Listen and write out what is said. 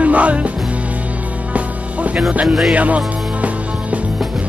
Mal, porque no tendríamos.